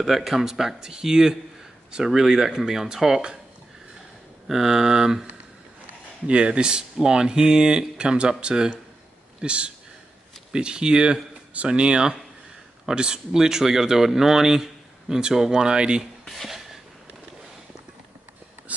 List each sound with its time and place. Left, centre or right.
0.0 s speech: centre
4.5 s speech: centre
6.2 s speech: right